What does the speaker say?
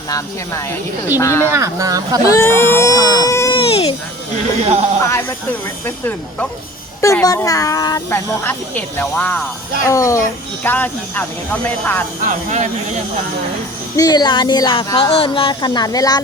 น้ำใช่ไหมอันนี้ตื่น อีนี้ไม่อาบน้ำค่ะตอนเช้าค่ะ ตายมาตื่นไปตื่นต้อง ตื่นมาทาน 8:51แล้วว่า เออ อีก9 นาทีอาบยังไงก็ไม่ทัน อาบ5 นาทีก็ยังทันเลย นี่ล่ะนี่ล่ะเขาเอิ้นว่าขนาดเวลา